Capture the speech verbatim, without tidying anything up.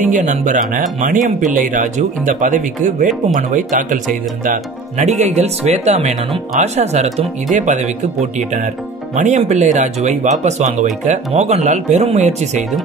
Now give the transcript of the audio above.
நெருங்கிய நண்பரான மணியம் பிள்ளை ராஜு இந்த பதவிக்கு வேட்பு மனுவை தாக்கல் செய்திருந்தார். நடிகைகள் ஸ்வேதா மேனனும் ஆஷா சரத்தும் இதே பதவிக்கு போட்டியிட்டனர். மணியம் பிள்ளை ராஜுவை வாபஸ் வாங்க வைக்க மோகன்லால் பெரும் முயற்சி செய்தும்.